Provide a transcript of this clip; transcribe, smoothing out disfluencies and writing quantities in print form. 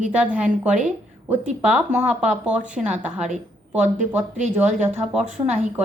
গীতা ধ্যান করে, অতি পাপ মহাপাপ পড়ছে না তাহারে। পদ্মে পত্রে জল যথা স্পর্শ নাহি করে।